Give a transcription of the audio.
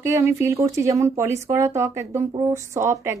আমি ফিল করছি যেমন পলিশ করা ত্বক একদম পুরো সফট।